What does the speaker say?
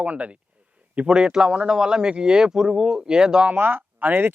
ఉంటుంది. ఇప్పుడు ఇట్లా ఉండడం వల్ల మీకు ఏ పురుగు ఏ దోమ అనేది.